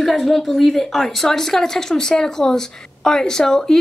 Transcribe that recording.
You guys won't believe it. Alright, so I just got a text from Santa Claus. Alright, so you